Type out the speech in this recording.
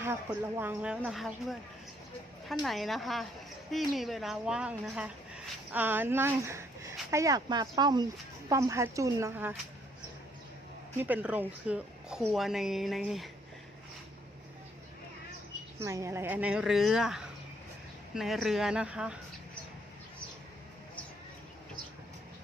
คนระวังแล้วนะคะเพื่อน ท่านไหนนะคะ ที่มีเวลาว่างนะคะ นั่ง ถ้าอยากมาป้อมพระจุลนะคะ นี่เป็นโรงครัวใน อะไรในเรือนะคะ